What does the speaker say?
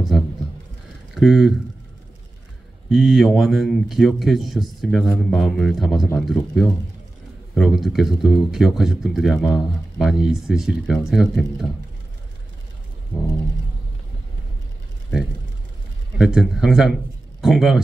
감사합니다. 이 영화는 기억해 주셨으면 하는 마음을 담아서 만들었고요. 여러분들께서도 기억하실 분들이 아마 많이 있으시리라 생각됩니다. 네. 하여튼 항상 건강하시고.